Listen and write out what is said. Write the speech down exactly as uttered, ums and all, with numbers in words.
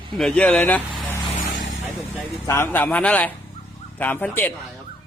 เหลือเยอะเลยนะ ใครสนใจติด สามสามพันอะไรสามพันเจ็ด ได้ครับ